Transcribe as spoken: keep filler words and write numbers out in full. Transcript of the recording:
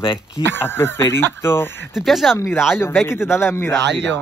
Vecchi ha preferito. Ti piace l'ammiraglio? Vecchi ti dà l'ammiraglio.